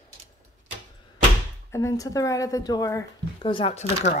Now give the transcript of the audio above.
And then to the right of the door goes out to the garage.